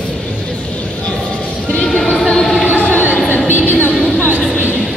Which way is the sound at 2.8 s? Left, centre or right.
Left.